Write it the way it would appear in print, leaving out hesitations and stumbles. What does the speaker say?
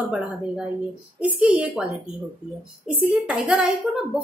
बढ़ा देगा ये, इसकी ये क्वालिटी होती है। इसीलिए टाइगर आई को ना।